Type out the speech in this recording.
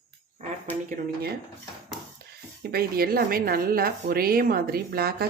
Add பண்ணிக்கணும் நீங்கள். இப்போ இது எல்லாமே நல்லா ஒரே மாதிரி பிளாக்காக.